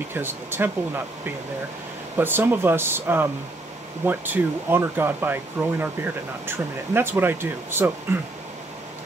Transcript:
Because of the temple not being there. But some of us want to honor God by growing our beard and not trimming it. And that's what I do. So